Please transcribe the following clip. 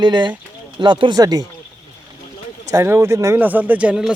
आलेले आहे लातूरसाठी. चॅनलवरती नवीन असाल तर चॅनलला.